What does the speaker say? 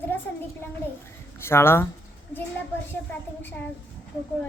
संदीप लंगडे. शाळा? जिल्हा परिषद प्राथमिक शाळा, गोकुळवाडी.